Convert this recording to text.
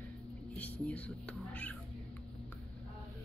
И снизу тоже.